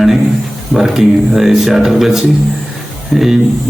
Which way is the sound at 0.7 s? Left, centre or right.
Centre.